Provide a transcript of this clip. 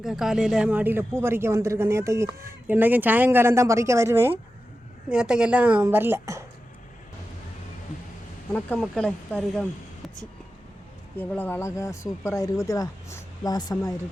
காலையில் மாடியில் பூ பறிக்க வந்திருக்கேன். நேற்றைக்கு என்றைக்கும் சாயங்காலம் தான் பறிக்க வருவேன், நேற்றைக்கெல்லாம் வரல. வணக்கம் மக்களை, பாருங்க எவ்வளோ அழகாக சூப்பராக இருக்குது, வாசமாக இருக்குது.